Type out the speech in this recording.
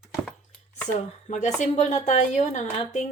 So, mag-assemble na tayo ng ating